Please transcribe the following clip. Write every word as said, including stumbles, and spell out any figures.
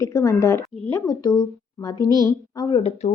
வீட்டுக்கு வந்தார். இல்லை முத்து, மதினி அவளோட தோ.